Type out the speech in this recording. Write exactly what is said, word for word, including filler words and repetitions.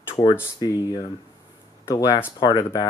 towards the, um, the last part of the battle.